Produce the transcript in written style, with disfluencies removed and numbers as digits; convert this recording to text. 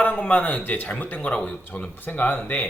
것만은 이제 잘못된 거라고 저는 생각하는데.